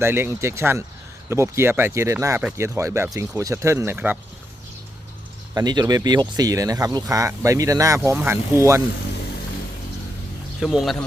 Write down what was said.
Direct Injection ระบบเกียร์ 8 เกียร์เดินหน้า 8 เกียร์ถอยแบบ Synchro Shuttle นะครับ ตอนนี้จดทะเบียนปี 64 เลยนะครับ ลูกค้าใบมีดด้านหน้าพร้อมหันพวน ชั่วโมงการทำ